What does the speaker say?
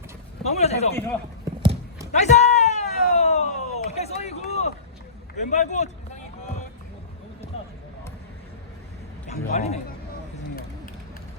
마무리하자, 혜성. Nice! 혜성이 good! 왼발 good! 양발이네. 혜성이가.